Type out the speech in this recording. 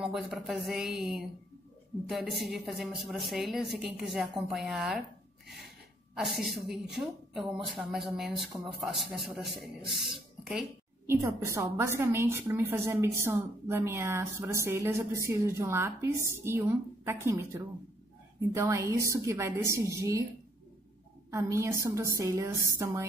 Uma coisa para fazer e então eu decidi fazer minhas sobrancelhas, e quem quiser acompanhar, assista o vídeo, eu vou mostrar mais ou menos como eu faço minhas sobrancelhas, ok? Então, pessoal, basicamente, para mim fazer a medição das minhas sobrancelhas, eu preciso de um lápis e um taquímetro. Então, é isso que vai decidir as minhas sobrancelhas, tamanho.